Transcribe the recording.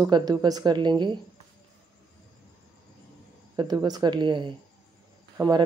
कद्दूकस कर लेंगे। कद्दूकस कर लिया है। हमारा।